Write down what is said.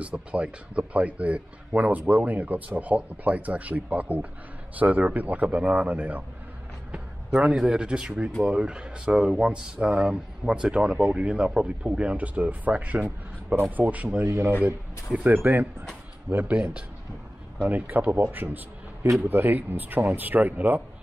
The plate there. When I was welding, it got so hot the plates actually buckled, so they're a bit like a banana now. They're only there to distribute load, so once they're dynabolted in, they'll probably pull down just a fraction, but unfortunately, you know, if they're bent, they're bent. Only a couple of options: hit it with the heat and try and straighten it up,